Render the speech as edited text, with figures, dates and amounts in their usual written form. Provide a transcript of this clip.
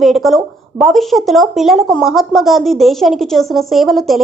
వేడుకలు భవిష్యత్తులో పిల్లలకు మహాత్మా గాంధీ దేశానికి చేసిన సేవలు.